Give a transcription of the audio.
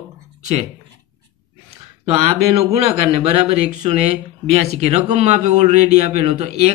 છે. તો આ બેનો ગુણાકાર ને બરાબર 182, કે રકમમાં આપે ઓલરેડી આપેલું, તો.